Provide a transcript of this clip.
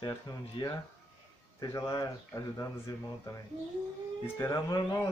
Espero que um dia esteja lá ajudando os irmãos também. Esperamos o irmão.